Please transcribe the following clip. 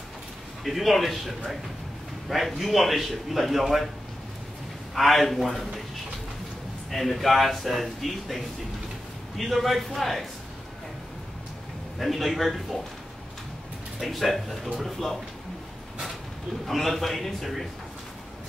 If you want a relationship, right? Right? You want a relationship. You like, you know what? I want a relationship. And the guy says these things to you. These are red flags. Let me know you heard before. Like you said, let's go with the flow. I'm not looking for anything serious.